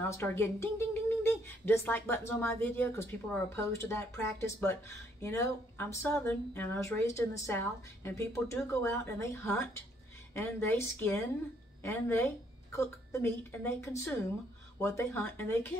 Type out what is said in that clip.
I'll start getting ding, ding, ding, ding, ding, dislike buttons on my video because people are opposed to that practice. But, you know, I'm Southern and I was raised in the South, and people do go out and they hunt and they skin and they cook the meat and they consume what they hunt and they kill.